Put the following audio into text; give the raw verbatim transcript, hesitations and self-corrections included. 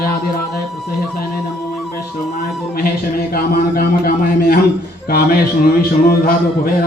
आदिराजाय प्रसह्य सैने नमो वै श्रवणाय कुर्महे शमे कामान काम कामाय मेहं कामे शृणोमि शृणो धातु कुबेर।